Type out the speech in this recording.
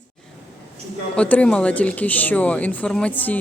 Отримала тільки що інформаційну.